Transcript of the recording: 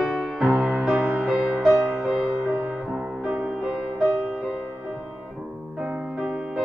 (no speech)